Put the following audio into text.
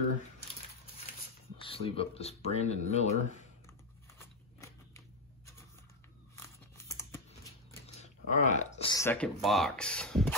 Sleeve up this Brandon Miller. All right, second box.